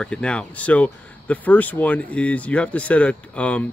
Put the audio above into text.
Now, so the first one is you have to set a